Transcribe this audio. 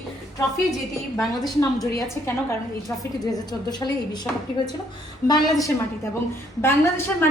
Trophy যেটি বাংলাদেশের নাম জড়িয়ে আছে, কেন? কারণ এই ট্রফিটি 2014 সালে এই বিশ্বকাপটি হয়েছিল বাংলাদেশের মাটিতে এবং বাংলাদেশের।